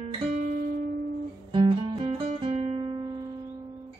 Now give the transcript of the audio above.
(no speech)